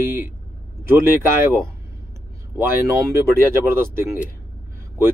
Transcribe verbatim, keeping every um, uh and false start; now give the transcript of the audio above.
जो लेकर आएगा वह इनाम भी बढ़िया जबरदस्त देंगे। कोई।